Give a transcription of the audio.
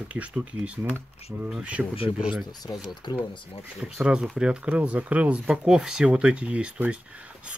Такие штуки есть, ну, вообще куда бежать. Сразу открыла, она сама. Чтоб сразу приоткрыл, закрыл. С боков все вот эти есть, то есть.